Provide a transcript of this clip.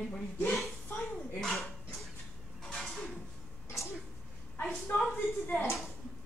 Yes, finally. I stomped it to death.